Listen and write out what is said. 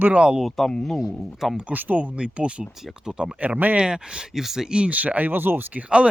Збирало там, ну, там коштовний посуд, як то там Ерме і все інше, Айвазовських. Але